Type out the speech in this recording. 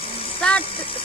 Sir.